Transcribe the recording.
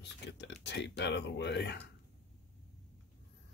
Just get that tape out of the way.